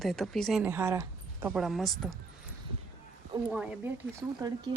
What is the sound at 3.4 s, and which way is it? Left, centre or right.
Speech, centre.